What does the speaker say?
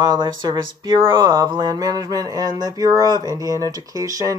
Wildlife Service Bureau of Land Management, and the Bureau of Indian Education.